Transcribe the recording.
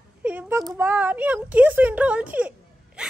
हे भगवान, ई हम की सुनि रहल छी?